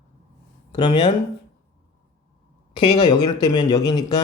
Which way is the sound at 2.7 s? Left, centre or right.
Left.